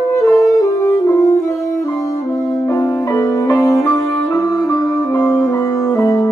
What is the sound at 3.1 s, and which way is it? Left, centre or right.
Music, left.